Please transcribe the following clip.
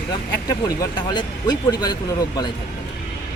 একটা পরিবার, তাহলে ওই পরিবারে কোনো রোগ বালাই থাকবে না।